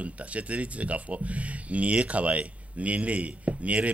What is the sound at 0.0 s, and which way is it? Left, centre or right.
Speech, right.